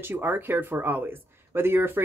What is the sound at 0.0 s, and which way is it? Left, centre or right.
Speech, right.